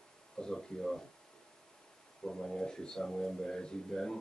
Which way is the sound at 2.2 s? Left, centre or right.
Centre.